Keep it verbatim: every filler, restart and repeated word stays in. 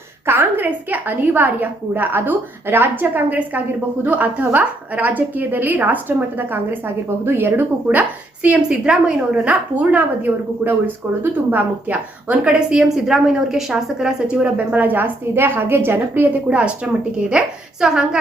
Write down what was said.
ಕಾಂಗ್ರೆಸ್ಗೆ ಅನಿವಾರ್ಯ ಕೂಡ. ಅದು ರಾಜ್ಯ ಕಾಂಗ್ರೆಸ್ಗಾಗಿರಬಹುದು ಅಥವಾ ರಾಜಕೀಯದಲ್ಲಿ ರಾಷ್ಟ್ರ ಮಟ್ಟದ ಕಾಂಗ್ರೆಸ್ ಆಗಿರಬಹುದು, ಎರಡಕ್ಕೂ ಕೂಡ ಸಿಎಂ ಸಿದ್ದರಾಮಯ್ಯನವರನ್ನ ಪೂರ್ಣಾವಧಿಯವರೆಗೂ ಕೂಡ ಉಳಿಸ್ಕೊಳ್ಳೋದು ತುಂಬಾ ಮುಖ್ಯ. ಒಂದ್ ಕಡೆ ಸಿಎಂ ಸಿದ್ದರಾಮಯ್ಯನವರಿಗೆ ಶಾಸಕರ, ಸಚಿವರ ಬೆಂಬಲ ಜಾಸ್ತಿ ಇದೆ, ಹಾಗೆ ಜನಪ್ರಿಯತೆ ಕೂಡ ಅಷ್ಟರ ಮಟ್ಟಿಗೆ ಇದೆ. ಸೊ ಹಂಗಾಗಿ.